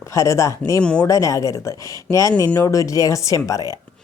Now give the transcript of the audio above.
ഭരത, നീ മൂഢനാകരുത്. ഞാൻ നിന്നോടൊരു രഹസ്യം പറയാം.